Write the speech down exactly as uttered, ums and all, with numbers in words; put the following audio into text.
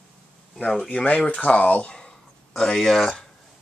Now, you may recall a uh,